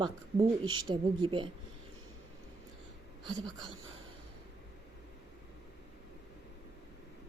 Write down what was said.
Bak bu işte bu gibi. Hadi bakalım.